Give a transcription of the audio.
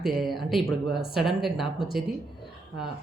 అంటే ఇప్పుడు సడన్గా జ్ఞాపకం వచ్చేది.